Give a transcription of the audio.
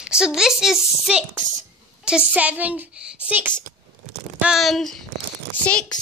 So this is 6 to 7, 6.